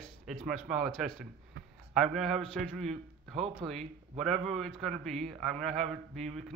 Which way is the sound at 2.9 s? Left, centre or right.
Right.